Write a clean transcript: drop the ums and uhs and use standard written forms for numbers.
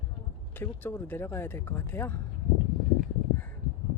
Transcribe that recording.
계곡 쪽으로 내려가야 될 것 같아요.